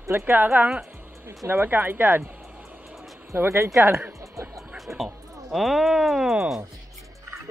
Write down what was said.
Pelekat arang nak bakar ikan. Nak bakar ikan. Oh.